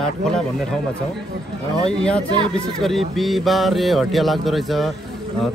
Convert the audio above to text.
हाटखोला भन्ने ठाउँमा छौँ। यहाँ चाहिँ विशेष गरी बिहिबारे हटिया लाग्दो रहेछ।